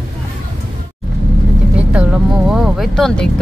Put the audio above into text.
Thì bây giờ là mua với tuần thì.